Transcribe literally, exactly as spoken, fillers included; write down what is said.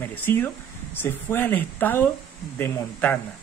Merecido, se fue al estado de Montana.